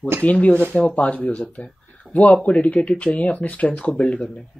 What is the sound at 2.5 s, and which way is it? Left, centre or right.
Speech, left.